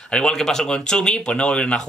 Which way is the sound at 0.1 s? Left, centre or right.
Centre.